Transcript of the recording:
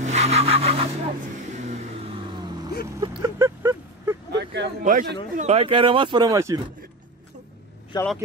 Hai că ai rămas fără mașină. Și-a luat.